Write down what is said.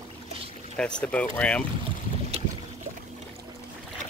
That's the boat ramp.